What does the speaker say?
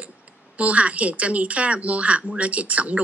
โมหะเหตุจะมีแค่โมหะมูลจิต2ด